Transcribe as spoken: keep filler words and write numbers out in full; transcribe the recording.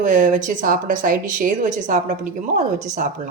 வச்சு சாப்பிட, side dish எது வச்சு சாப்பிட பிடிக்குமோ அதை வச்சு சாப்பிட்லாம்.